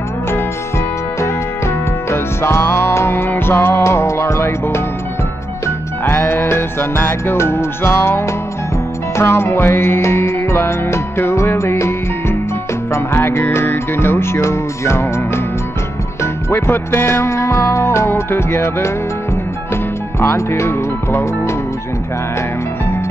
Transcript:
The songs all are labeled as the night goes on, from Waylon to Willie, from Haggard to No Show Jones. We put them all together until closing time.